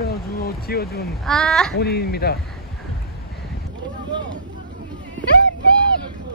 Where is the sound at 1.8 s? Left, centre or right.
Left.